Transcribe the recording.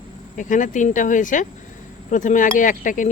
এখানে তিনটা হয়েছে। প্রথমে আগে একটাকে।